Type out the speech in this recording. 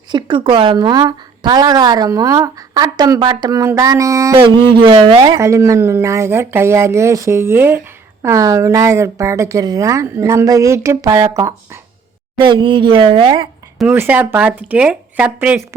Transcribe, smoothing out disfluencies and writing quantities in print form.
சிக்கு கோலமும் பலகாரமும் ஆட்டம் பாட்டமும் தானே. இந்த வீடியோவை களிமண் விநாயகர் கையாலேயே செய்து விநாயகர் படைக்கிறது தான் நம்ம வீட்டு பழக்கம். இந்த வீடியோவை முழுசாக பார்த்துட்டு சப்ஸ்கிரைப்.